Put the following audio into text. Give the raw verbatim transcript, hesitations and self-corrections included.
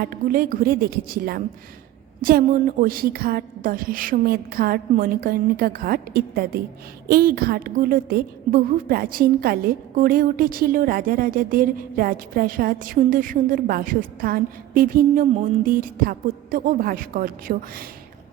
ঘাটগুলোয় ঘুরে দেখেছিলাম, যেমন অসি ঘাট, দশাশ্বমেধ ঘাট, মণিকর্ণিকা ঘাট ইত্যাদি। এই ঘাটগুলোতে বহু প্রাচীনকালে গড়ে উঠেছিল রাজা রাজাদের রাজপ্রাসাদ, সুন্দর সুন্দর বাসস্থান, বিভিন্ন মন্দির, স্থাপত্য ও ভাস্কর্য।